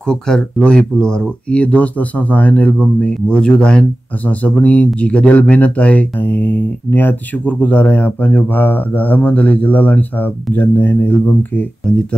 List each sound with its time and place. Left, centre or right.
0.0 s speech: centre; by 11.6 s left